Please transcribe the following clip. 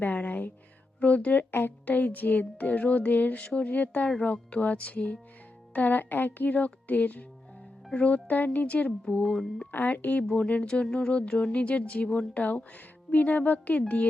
বেড়ায়। রৌদ্রের একটাই জেদ, রোদের শরীরে তার রক্ত আছে, তারা একই রক্তের। রোদ তার নিজের বোন, আর এই বোনের জন্য রৌদ্র নিজের জীবনটাও বিনা বাক্যে দিয়ে।